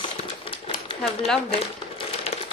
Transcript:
Have loved it.